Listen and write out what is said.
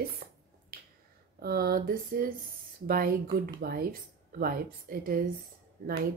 This is by Goodvibes. It is night